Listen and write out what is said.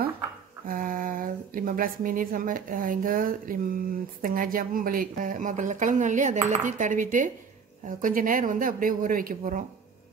15 minit sampai hingga setengah jam pun boleh. முதல்ல கலந்தோம் இல்லையா, அது எல்லாத்தையும் தடவிட்டு கொஞ்ச நேரம் வந்து அப்படியே ஊற வைக்க போகிறோம்.